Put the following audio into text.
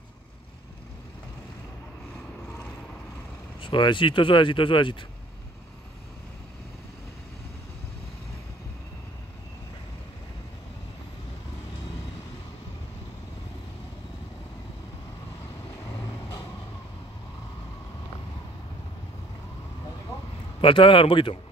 Suavecito, suavecito, suavecito. Falta bajar un poquito.